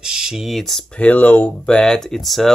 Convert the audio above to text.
sheets, pillow, bed itself.